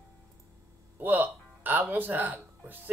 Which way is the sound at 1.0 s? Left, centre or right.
Right.